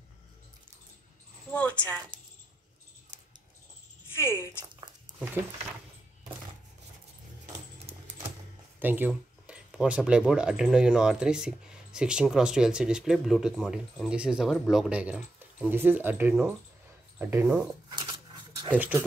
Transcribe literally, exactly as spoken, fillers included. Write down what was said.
Water. Food. Okay. Thank you. Power supply board, Arduino Uno R three, sixteen cross two L C display, Bluetooth module, and this is our block diagram, and this is Arduino Arduino text to.